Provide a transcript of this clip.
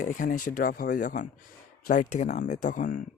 এখানে এসে ড্রপ হবে যখন ফ্লাইট থেকে নামবে তখন।